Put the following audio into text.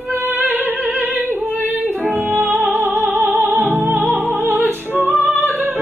Vengo in braccio.